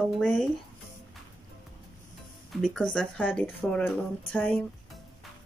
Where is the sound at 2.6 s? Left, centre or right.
Centre.